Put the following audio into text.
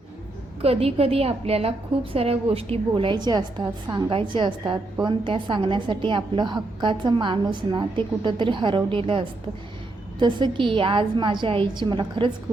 कधी कधी आपल्याला खूप साऱ्या गोष्टी बोलायच्या असतात, सांगायच्या असतात, पण त्या सांगण्यासाठी आपलं हक्काचं माणूस ना ते कुठंतरी हरवलेलं असतं. जसं की आज माझ्या आईची मला खरंच खूप.